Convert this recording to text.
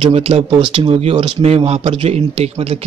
जो मतलब पोस्टिंग होगी और उसमें वहाँ पर जो इनटेक मतलब।